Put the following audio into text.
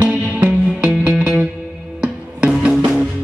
(no speech)